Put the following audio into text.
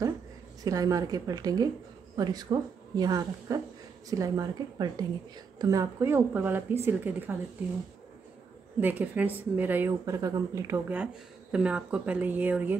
कर सिलाई मार के पलटेंगे और इसको यहाँ रख कर सिलाई मार के पलटेंगे। तो मैं आपको ये ऊपर वाला पीस सिल के दिखा देती हूँ। देखिए फ्रेंड्स, मेरा ये ऊपर का कंप्लीट हो गया है। तो मैं आपको पहले ये और ये।